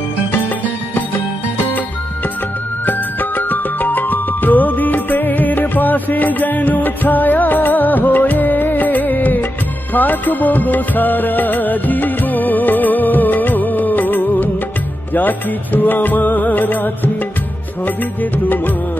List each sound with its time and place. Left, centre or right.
2.9 s music: left